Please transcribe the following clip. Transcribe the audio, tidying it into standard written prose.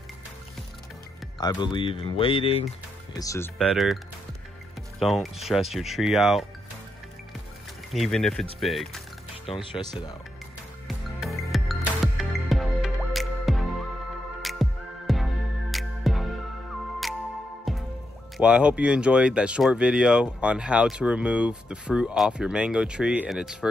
I believe in waiting. It's just better. Don't stress your tree out, even if it's big. Just don't stress it out. Well, I hope you enjoyed that short video on how to remove the fruit off your mango tree in its first